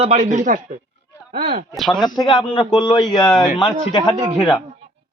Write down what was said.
বাড়ি বসে থাকতো। হ্যাঁ, সরকার থেকে আপনারা করলো ওই মানে ছিটাখাতির ঘেরা।